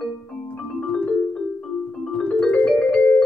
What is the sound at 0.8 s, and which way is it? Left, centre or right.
Music, centre.